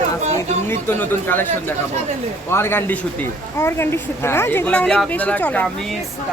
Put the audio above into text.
আজকে কিন্তু নিত্য নতুন কালেকশন দেখাবো, অর্গানডি সুতি। অর্গানডি সুতি না, যেগুলো অনেক বেশি চলে। কামিজ।